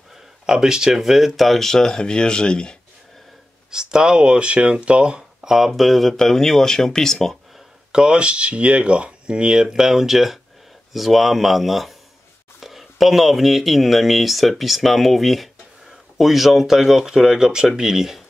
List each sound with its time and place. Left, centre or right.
0.5 s speech: centre
3.7 s speech: centre
5.5 s speech: centre
7.9 s speech: centre